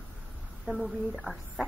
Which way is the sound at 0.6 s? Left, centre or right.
Centre.